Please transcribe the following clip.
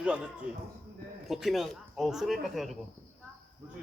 주저앉았지. 버티면 어우 쓰러질 것 같아가지고.